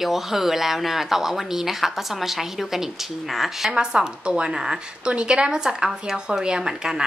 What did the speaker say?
โยเหอแล้วนะ แต่ว่าวันนี้นะคะก็จะมาใช้ให้ดูกันอีกทีนะ ได้มา 2 ตัวนะ ตัวนี้ก็ได้มาจาก Althea Korea เหมือนกันนะ